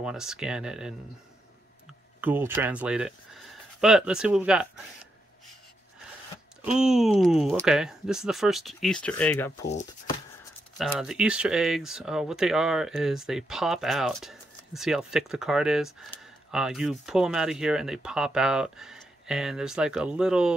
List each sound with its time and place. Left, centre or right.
0.0 s speech: centre
2.2 s speech: centre
6.8 s speech: centre
9.7 s speech: left
10.8 s speech: centre